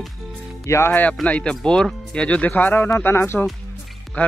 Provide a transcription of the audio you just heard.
यह है अपना इतना बोर, या जो दिखा रहा हो ना तनक सो घर।